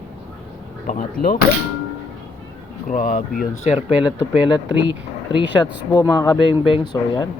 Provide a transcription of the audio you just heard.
Pangatlo. Grabe yun, sir. Pellet to pellet. 3 shots po, mga kabengbeng. So yan.